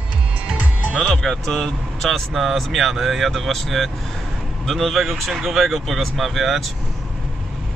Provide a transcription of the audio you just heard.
No dobra, to czas na zmianę. Jadę właśnie do nowego księgowego porozmawiać.